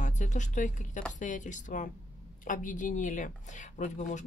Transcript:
То, что их какие-то обстоятельства объединили. Вроде бы, может